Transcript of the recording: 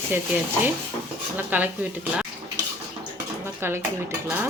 சேர்த்தியாச்சு. நல்லா கலக்கி விட்டுக்கலாம். நல்லா கலக்கி விட்டுக்கலாம்.